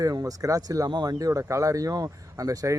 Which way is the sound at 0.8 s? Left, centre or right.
Right.